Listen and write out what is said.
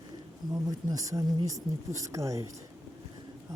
Мабуть, на сам міст не пускають.